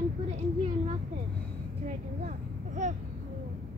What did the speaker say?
And put it in here and wrap it. Can I do that?